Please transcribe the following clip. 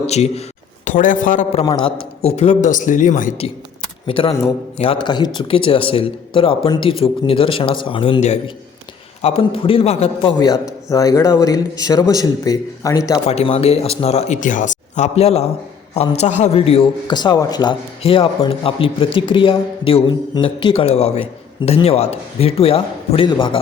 ची थोड्याफार प्रमाणात उपलब्ध असलेली माहिती. मित्रांनो, यात काही चुकीचे असेल तर आपण ती चूक निदर्शनास आणून द्यावी. आपण पुढील भागात पाहूयात रायगडावरील शरभशिल्पे आणि त्या पाठीमागे असणारा इतिहास. आपल्याला आमचा हा व्हिडिओ कसा वाटला हे आपण आपली प्रतिक्रिया देऊन नक्की कळवावे. धन्यवाद. भेटूया पुढील भागात.